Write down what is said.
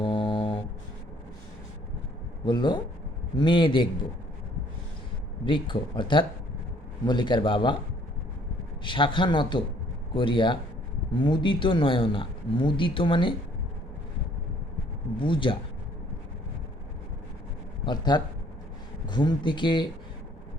বলল মেয়ে দেখব। বৃক্ষ অর্থাৎ মল্লিকার বাবা শাখা নত করিয়া মুদিত নয়না, মুদিত মানে বুজা, অর্থাৎ ঘুম থেকে।